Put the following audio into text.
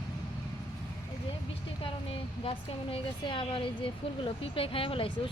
এই যে বৃষ্টির কারণে গাছ কেমন হয়ে গেছে, আবার এই যে ফুলগুলো পিঁপড়ে খাইয়া ফেলাইছে।